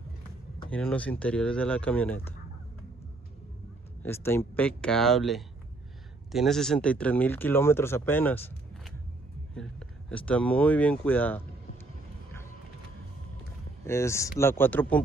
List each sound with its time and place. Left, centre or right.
0.7 s speech: centre
4.0 s speech: centre
13.8 s speech: centre